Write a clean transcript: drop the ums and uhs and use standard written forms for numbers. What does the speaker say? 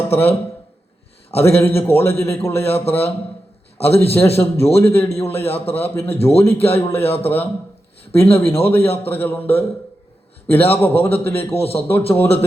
യാത്ര, അത് കഴിഞ്ഞ് കോളേജിലേക്കുള്ള യാത്ര, അതിനുശേഷം ജോലി തേടിയുള്ള യാത്ര, പിന്നെ ജോലിക്കായുള്ള യാത്ര, പിന്നെ വിനോദയാത്രകളുണ്ട്. വിലാപ ഭവനത്തിലേക്കോ സന്തോഷ ഭവനത്തിലേക്കോ.